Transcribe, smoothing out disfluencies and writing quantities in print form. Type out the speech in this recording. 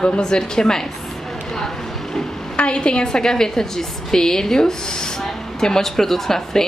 Vamos ver o que mais. Aí tem essa gaveta de espelhos. Tem um monte de produto na frente.